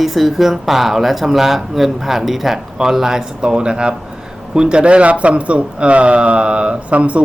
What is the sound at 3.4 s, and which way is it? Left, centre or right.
Speech, right.